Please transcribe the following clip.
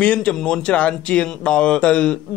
មានចំនួនច្រើនជាងដល់ទៅ